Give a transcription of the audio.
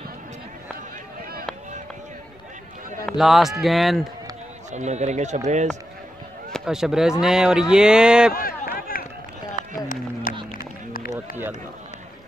Last गेंद सामना करेंगे शबरेज। शबरेज ने और ये बहुत ही अल्लाह।